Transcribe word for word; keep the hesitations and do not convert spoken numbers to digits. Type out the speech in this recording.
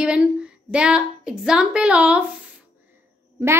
Given the example of.